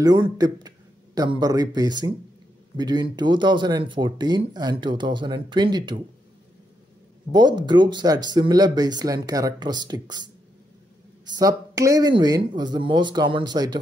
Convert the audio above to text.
Balloon-tipped temporary pacing between 2014 and 2022. Both groups had similar baseline characteristics. Subclavian vein was the most common site of